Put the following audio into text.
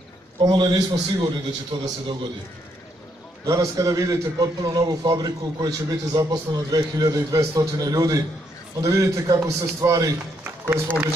Pomalo i nismo sigurni da će to da se dogodi. Danas kada vidite potpuno novu fabriku u kojoj će biti zaposleno 2200 ljudi, onda vidite kako se stvari koje smo obećavali.